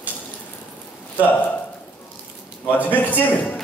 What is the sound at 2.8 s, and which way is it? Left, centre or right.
Speech, left.